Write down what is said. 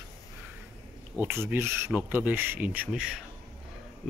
31.5 inçmiş.